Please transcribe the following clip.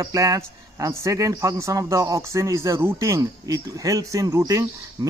Plants. And second function of the auxin is the rooting. It helps in rooting.